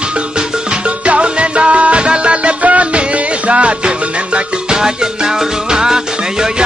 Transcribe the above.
Taunenda gala leponi sa unenda kipaji na uruma. Yo.